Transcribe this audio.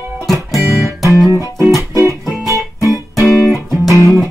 (no speech)